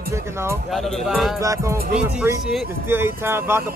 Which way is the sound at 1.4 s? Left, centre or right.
Centre.